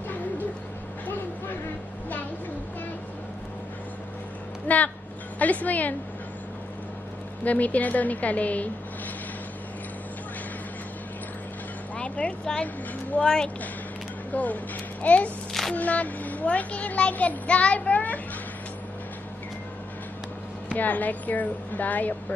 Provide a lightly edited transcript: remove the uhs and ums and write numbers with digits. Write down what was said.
Nak, alis mo yan. Gamitin na daw ni Kalei. Diaper's not working. Go. It's not working like a diaper. Yeah, like your diaper.